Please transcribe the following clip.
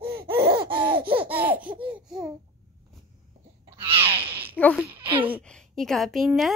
You gotta be nice.